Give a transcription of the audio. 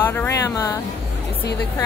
Autorama. You see the crowd.